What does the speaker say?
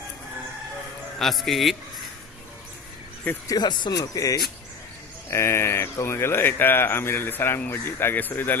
আজকে ঈদ 50% লোকে কমে গেল। এটা আমির আলী সারাং মসজিদ, আগে শহীদ আলী।